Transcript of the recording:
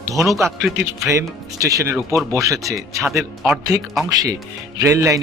ধনুক আকৃতির ফ্রেম স্টেশনের উপর বসেছে। ছাদের অর্ধেক অংশে রেল লাইন।